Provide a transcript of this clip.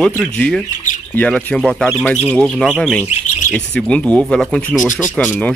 Outro dia, e ela tinha botado mais um ovo novamente. Esse segundo ovo ela continuou chocando, não.